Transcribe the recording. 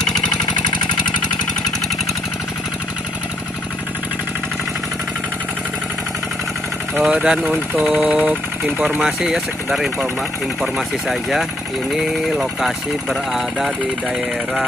Dan untuk informasi ya, sekedar informasi saja, ini lokasi berada di daerah